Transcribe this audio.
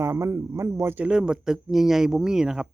มันบ่เจริญบ่ตึกใหญ่ๆบ่มีนะครับ